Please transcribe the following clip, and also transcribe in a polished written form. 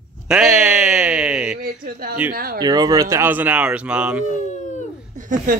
Hey! You made it to 1,000 hours. You're over 1,000 hours, Mom.